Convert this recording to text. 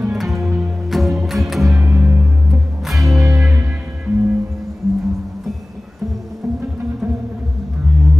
(no speech)